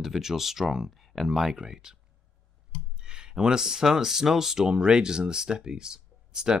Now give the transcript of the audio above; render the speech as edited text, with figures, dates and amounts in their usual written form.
Individuals strong and migrate. And when a snowstorm rages in the steppes,